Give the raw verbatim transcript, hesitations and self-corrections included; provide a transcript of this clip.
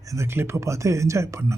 இந்த கிளிப்பை பார்த்து என்ஜாய் பண்ணுங்க.